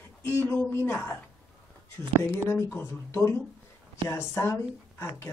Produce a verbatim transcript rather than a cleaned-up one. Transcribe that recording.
Iluminado. Si usted viene a mi consultorio, ya sabe a qué.